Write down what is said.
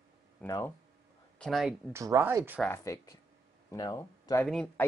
No. Can I drive traffic? No. Do I have any